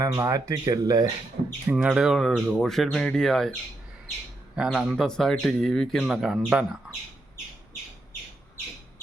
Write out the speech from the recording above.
നാറ്റിക്കല്ലേ. നിങ്ങളുടെ social media ഞാൻ അന്തസ്സായിട്ട് ജീവിക്കുന്ന കണ്ടന.